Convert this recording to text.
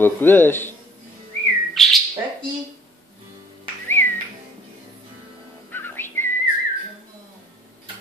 Ulac. Bucky.